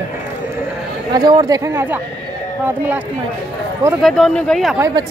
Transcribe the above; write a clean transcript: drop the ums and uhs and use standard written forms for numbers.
आजा और देखेंगे, आजा बाद में लास्ट में। वो तो गई दोनों गई भाई बच्चे।